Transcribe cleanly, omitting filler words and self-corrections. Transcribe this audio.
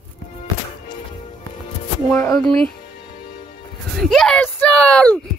We're ugly. Yes, sir!